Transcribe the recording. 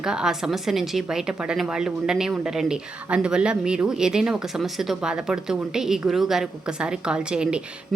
ఆ సమస్య నుంచి బయటపడని వాళ్ళు ఉండనే ఉండరండి. అందువల్ల మీరు ఏదైనా ఒక సమస్యతో బాధపడుతూ ఉంటే ఈ గురువు గారికి ఒక్కసారి కాల్ చేయండి.